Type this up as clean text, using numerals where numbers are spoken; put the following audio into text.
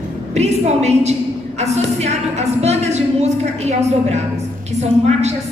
Principalmente associado às bandas de música e aos dobrados, que são marchas.